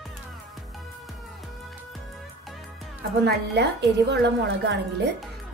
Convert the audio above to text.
അപ്പോൾ നല്ല എരിവുള്ള മുളകാണെങ്കിൽ